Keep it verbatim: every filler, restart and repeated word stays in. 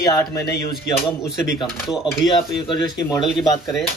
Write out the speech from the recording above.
आठ महीने यूज किया होगा, उससे भी कम। तो अभी आप अगर इसकी मॉडल की बात करें।